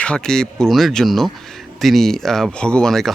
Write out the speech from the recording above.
আশাকে পূরণের জন্য তিনি ভগবানের কাছ।